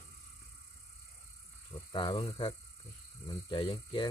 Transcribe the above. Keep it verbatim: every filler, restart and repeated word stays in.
ตรวจตาบ้างครับ มันใจยังแก้